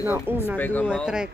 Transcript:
No, 1, 2, 3,